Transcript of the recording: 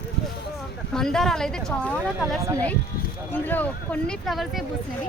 మందారాలు అయితే చాలా కలర్స్ ఉన్నాయి. ఇందులో కొన్ని ఫ్లవర్సే పూసినవి.